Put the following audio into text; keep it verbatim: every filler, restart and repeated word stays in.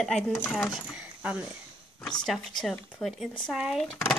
I didn't have um, stuff to put inside.